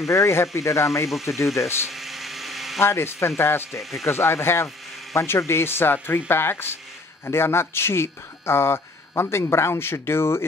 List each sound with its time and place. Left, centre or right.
0.1 s speech: left
1.9 s a sound: centre
2.8 s speech: left